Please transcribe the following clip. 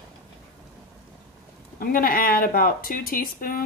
I'm going to add about 2 teaspoons.